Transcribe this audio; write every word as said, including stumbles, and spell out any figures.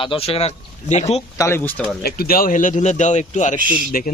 দর্শকেরা দেখুক, তাহলেই বুঝতে পারবে। একটু দাও, হেলে ধুলে দাও একটু, আর একটু দেখে।